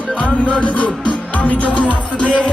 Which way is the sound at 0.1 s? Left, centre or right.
Left.